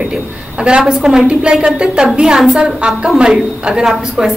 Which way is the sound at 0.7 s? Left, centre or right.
Centre.